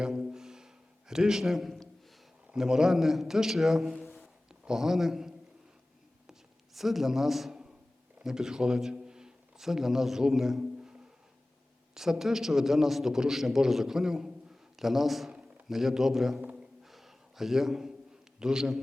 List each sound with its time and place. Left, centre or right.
0.0 s a sound: centre
2.5 s a man's voice: centre
6.7 s a man's voice: centre
10.8 s music: centre
11.9 s a man's voice: centre
16.8 s a sound: centre
18.3 s a man's voice: centre